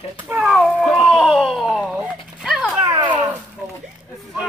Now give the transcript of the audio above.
Oh!